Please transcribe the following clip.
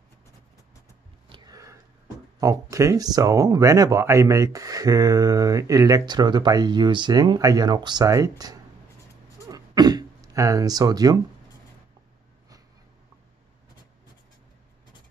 Okay, so whenever I make electrode by using iron oxide and sodium,